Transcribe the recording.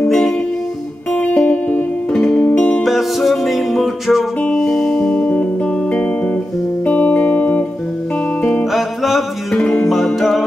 Me, bésame mucho. I love you, my darling.